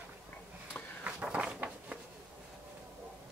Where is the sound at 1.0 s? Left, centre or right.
Right.